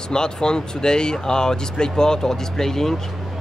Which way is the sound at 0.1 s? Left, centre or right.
Centre.